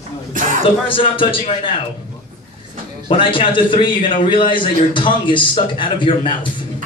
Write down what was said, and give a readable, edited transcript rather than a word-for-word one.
The person I'm touching right now. When I count to three, you're going to realize that your tongue is stuck out of your mouth.